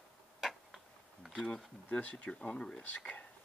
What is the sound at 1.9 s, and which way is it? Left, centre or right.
Speech, left.